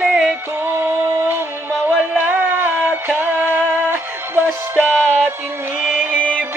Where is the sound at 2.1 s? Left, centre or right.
Right.